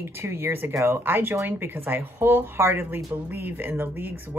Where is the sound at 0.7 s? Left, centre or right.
Right.